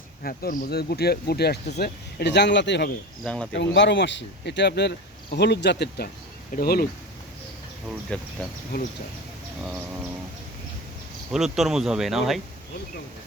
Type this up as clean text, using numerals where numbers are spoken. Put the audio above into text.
হ্যাঁ, তরমুজ এই গুটিয়ে গুটিয়ে আসতেছে, এটা জাংলাতেই হবে। জানলাতে এবং 12 মাসি। এটা আপনার হলুদ জাতেরটা, এটা হলুদ। হলুদ জাতটা। হলুদ জাত। হলুদ তরমুজ হবে না ভাই? হলুদ রঙের।